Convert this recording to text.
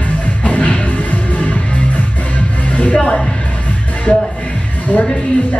Keep going. Good. We're going to use that.